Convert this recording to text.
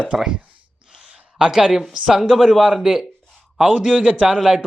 അത്രേ. അക്കാര്യം സംഘപരിവാറിന്റെ ഔദ്യോഗിക ചാനലായിട്ടുള്ള.